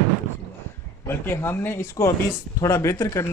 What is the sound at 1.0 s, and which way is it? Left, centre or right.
Speech, left.